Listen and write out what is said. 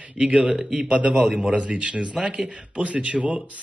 И подавал ему различные знаки, после чего.